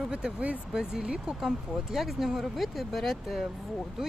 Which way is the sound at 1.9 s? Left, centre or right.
Centre.